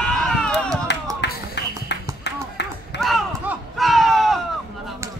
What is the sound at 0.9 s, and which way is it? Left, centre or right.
Music, left.